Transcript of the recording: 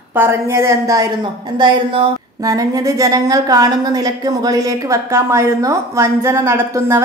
പറഞ്ഞത് എന്തായിരുന്നു? നനഞ്ഞത് ജനങ്ങൾ കാണുന്ന നിലക്ക് മുകളിലേക്ക് വെക്കാമായിരുന്നു. വഞ്ചന നടത്തുന്നവർ.